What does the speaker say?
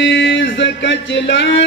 ځکه چې.